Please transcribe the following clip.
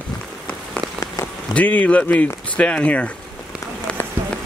Dee Dee let me stand here.